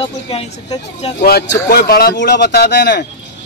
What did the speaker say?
कोई कह नहीं सकता। कोई अच्छा, कोई बड़ा बूढ़ा बता देना।